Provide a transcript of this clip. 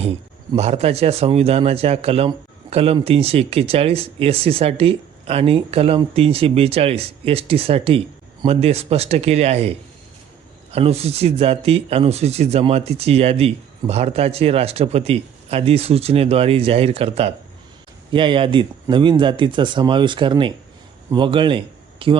भारताच्या संविधानाच्या कलम 341 SCसाठी आणि कलम 342 STसाठी मध्ये स्पष्ट केले आहे. अनुसूचित जाती, अनुसूचित जमातीची यादी भारताचे राष्ट्रपती अधिसूचनेद्वारे जाहीर करतात. या यादीत नवीन जातीचा समावेश करणे, वगळणे किंवा.